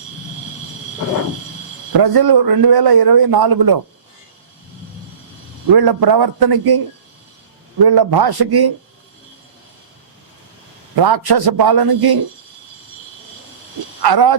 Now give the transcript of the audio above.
ప్రజలు 2024లో వీళ్ళ ప్రవర్తనకి, వీళ్ళ భాషకి, రాక్షస పాలనకి,